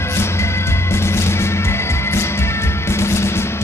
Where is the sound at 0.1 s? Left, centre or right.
Left.